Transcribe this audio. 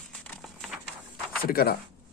それから、